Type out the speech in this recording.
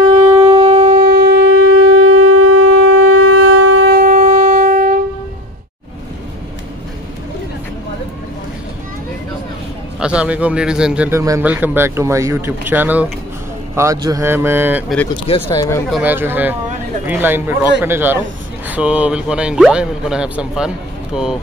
अस्सलाम वालेकुम ladies and gentleman, welcome back to my YouTube channel. आज जो है मैं मेरे कुछ गेस्ट आए हुए हैं, उनको मैं जो है ग्रीन लाइन में ड्रॉप करने जा रहा हूँ। So will gonna enjoy, will gonna have some fun. तो।